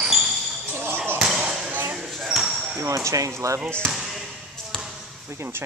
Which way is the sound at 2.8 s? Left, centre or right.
Right.